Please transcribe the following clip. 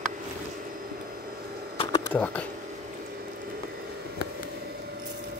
Так.